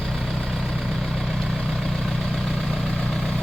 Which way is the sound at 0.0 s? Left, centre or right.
Centre.